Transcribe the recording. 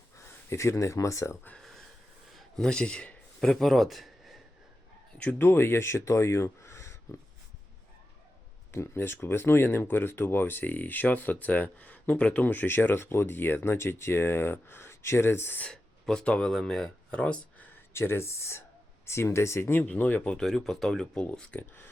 Ефірних масел. Значить, препарат чудовий, я вважаю. Я ж весною я ним користувався і зараз оце, ну, при тому, що ще розплод є. Значить, поставили ми раз, через 7-10 днів знову я повторю, поставлю полоски.